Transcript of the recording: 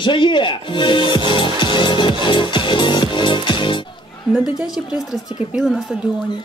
Вже є! Не дитячі пристрасті кипіли на стадіоні.